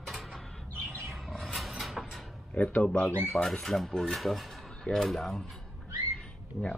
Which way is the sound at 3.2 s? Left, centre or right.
Centre.